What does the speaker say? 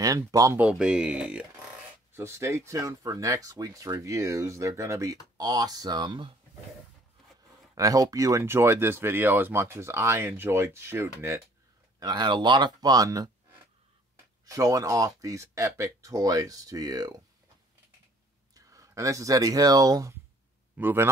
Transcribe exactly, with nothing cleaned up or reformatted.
And Bumblebee. So stay tuned for next week's reviews. They're gonna be awesome. And I hope you enjoyed this video as much as I enjoyed shooting it. And I had a lot of fun showing off these epic toys to you. And this is Eddie Hill, moving on.